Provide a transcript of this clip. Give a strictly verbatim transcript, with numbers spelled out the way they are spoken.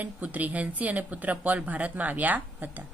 પુત્રી હેન્સી અને પુત્ર પોલ ભારતમાં આવ્યા હતા.